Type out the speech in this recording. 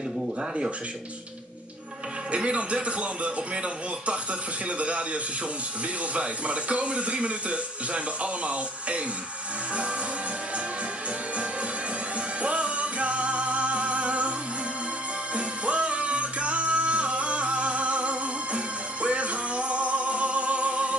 Heleboel radiostations. In meer dan 30 landen, op meer dan 180 verschillende radiostations wereldwijd. Maar de komende 3 minuten zijn we allemaal één. Walk on, walk on with hope.